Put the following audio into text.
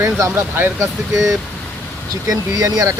friends, আমরা ভাইয়ের কাছ থেকে চিকেন বিরিয়ানি আর একটা